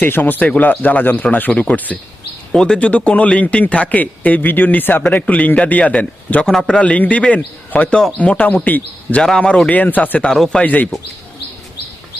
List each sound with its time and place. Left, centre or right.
0.0 s a man's voice: left
2.5 s speech: centre
2.7 s a man's voice: left
5.2 s a man's voice: left
10.2 s speech: centre
10.6 s a man's voice: left